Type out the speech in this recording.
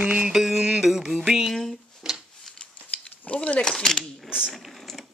Boom, boom, boo, boo, bing. Over the next few weeks.